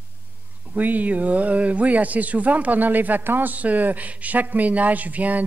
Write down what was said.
Oui, assez souvent pendant les vacances, chaque ménage vient.